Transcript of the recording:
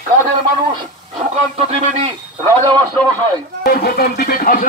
কাজের মানুষ সুকান্ত ত্রিবেদী, রাজা মাস্টারমশাই। বোতাম টিপে ঘাসের।